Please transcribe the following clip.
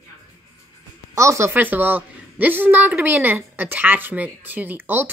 Also, first of all, this is not going to be an attachment to the